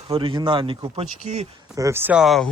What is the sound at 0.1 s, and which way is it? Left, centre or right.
Speech, centre.